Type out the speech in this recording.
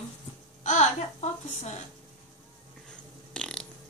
Oh, I got 4%.